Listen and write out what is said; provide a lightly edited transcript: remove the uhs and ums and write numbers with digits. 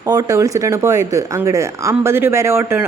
Auto വിളിച്ചിട്ടാണ് പോയത് അങ്ങോട്ട്. 50 രൂപ വരെ ഓട്ടോ.